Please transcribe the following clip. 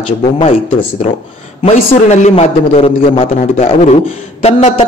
ಬೊಮ್ಮಾಯಿ ತಿಳಿಸಿದರು. ಮೈಸೂರಿನಲ್ಲಿ ಮಾಧ್ಯಮದವರೊಂದಿಗೆ ಮಾತನಾಡಿದ ಅವರು, ತನ್ನ